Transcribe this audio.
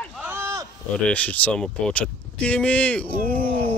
Orešič samo poča Timi.